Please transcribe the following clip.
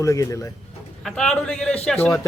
गेलेलं आहे? आता अडवले गेले शासन. किंवा.